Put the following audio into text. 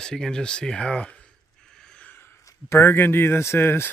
So you can just see how burgundy this is.